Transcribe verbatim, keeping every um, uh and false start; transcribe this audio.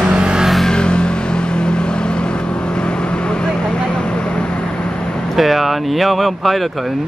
我这个应该用这个。对啊，你要用拍的可能。